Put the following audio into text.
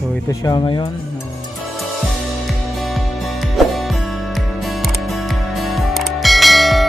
So ito siya ngayon.